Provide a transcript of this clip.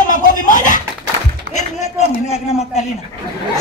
Makofi moja. Ng'etong' ni akina Magdalena.